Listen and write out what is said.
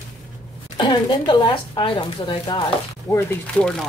And then the last items that I got were these doorknobs.